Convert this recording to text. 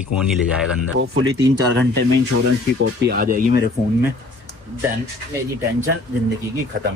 कौन ही ले जाएगा अंदर। होपफुली 3-4 घंटे में इंश्योरेंस की कॉपी आ जाएगी मेरे फ़ोन में, then मेरी टेंशन ज़िंदगी की ख़त्म।